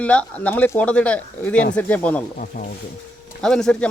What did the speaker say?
ഇല്ല, നമ്മൾ ഈ കോടതിയുടെ വിധി അനുസരിച്ചേ പോകുന്നുള്ളൂ. ഓക്കെ. അതനുസരിച്ച്.